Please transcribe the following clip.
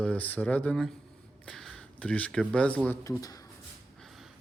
Зсередини. Трішки безлад тут.